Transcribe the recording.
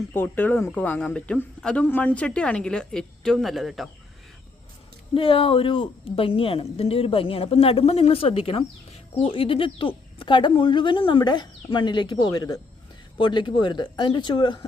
പോട്ടുകൾ നമുക്ക് വാങ്ങാൻ പറ്റും. അതും മൺചട്ടിയാണെങ്കിൽ ഏറ്റവും നല്ലത് കേട്ടോ. ഇതിന്റെ ആ ഒരു ഭംഗിയാണ്, ഇതിന്റെ ഒരു ഭംഗിയാണ്. അപ്പം നടുമ്പോൾ നിങ്ങൾ ശ്രദ്ധിക്കണം, ഇതിന്റെ കട മുഴുവനും നമ്മുടെ മണ്ണിലേക്ക് പോകരുത്, പോട്ടിലേക്ക് പോകരുത്. അതിന്റെ.